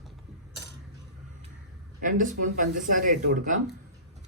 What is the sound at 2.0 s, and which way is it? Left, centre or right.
Speech, right.